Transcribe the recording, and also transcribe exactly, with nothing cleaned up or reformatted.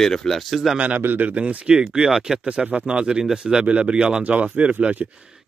Veriblər. Siz də mənə bildirdiniz ki, güya Kənd Təsərrüfat Nazirliyində sizə belə bir yalan cavab veriblər ki,